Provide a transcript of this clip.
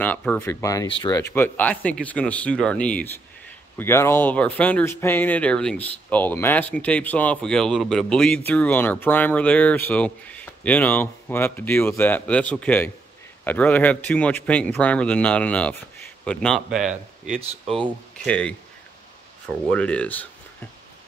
Not perfect by any stretch, but I think it's going to suit our needs. We got all of our fenders painted, all the masking tape's off. We got a little bit of bleed through on our primer there, so, you know, we'll have to deal with that, but that's okay. I'd rather have too much paint and primer than not enough, but not bad. It's okay for what it is.